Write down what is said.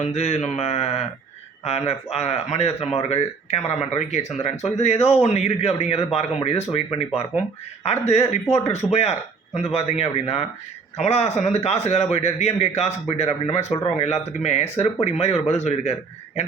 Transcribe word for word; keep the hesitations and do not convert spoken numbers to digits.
வந்து நம்ம அந்த அஹ், மணிரத்னம் அவர்கள், cameraman Ravi K சந்திரன். ஸோ இதில் ஏதோ ஒன்று இருக்குது அப்படிங்கிறது பார்க்க முடியுது. ஸோ வெயிட் பண்ணி பார்ப்போம். அடுத்து ரிப்போர்ட்டர் சுபையார் வந்து பார்த்தீங்க அப்படின்னா, கமலஹாசன் வந்து காசுக்காக போயிட்டார், டிஎம்கே காசுக்கு போயிட்டார் அப்படின்ற மாதிரி சொல்கிறவங்க எல்லாத்துக்குமே செருப்படி மாதிரி ஒரு பதில் சொல்லியிருக்காரு. ஏன்டா.